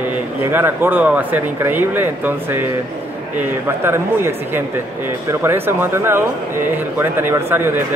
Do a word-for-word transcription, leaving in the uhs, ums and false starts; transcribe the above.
Llegar a Córdoba va a ser increíble, entonces eh, va a estar muy exigente, eh, pero para eso hemos entrenado, eh, es el cuarenta aniversario de, de